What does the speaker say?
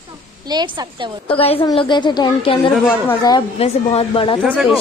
Late सकते हो। तो गाइस हम लोग गए थे टेंट के अंदर, बहुत मजा आया। वैसे बहुत बड़ा था।